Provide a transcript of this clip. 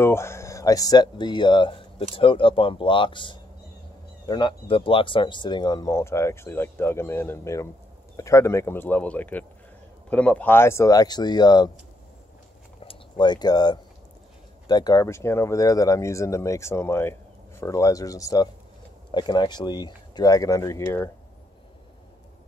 So I set the tote up on blocks. They're not, the blocks aren't sitting on mulch. I actually like dug them in and made them. I tried to make them as level as I could. Put them up high so actually that garbage can over there that I'm using to make some of my fertilizers and stuff, I can actually drag it under here.